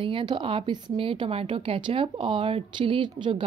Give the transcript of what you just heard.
नहीं है तो आप इसमें टोमेटो केचप और चिली जो।